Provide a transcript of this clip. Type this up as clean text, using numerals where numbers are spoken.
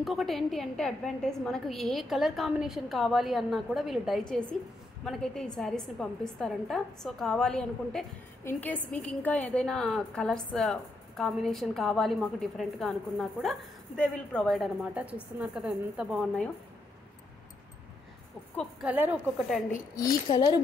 ఇంకొకటి ఏంటి అంటే అడ్వాంటేజ్, మనకు ఏ కలర్ కాంబినేషన్ కావాలి అన్నా కూడా వీళ్ళు డై చేసి మనకైతే ఈ శారీస్ని పంపిస్తారంట. సో కావాలి అనుకుంటే ఇన్ కేస్ మీకు ఇంకా ఏదైనా కలర్స్ కాంబినేషన్ కావాలి మాకు డిఫరెంట్గా అనుకున్నా కూడా they will provide అనమాట. చూస్తున్నారు కదా ఎంత బాగున్నాయో, ఒక్కొక్క కలర్ ఒక్కొక్కటి అండి. ఈ కలర్.